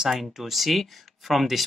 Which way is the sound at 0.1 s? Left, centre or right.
Centre.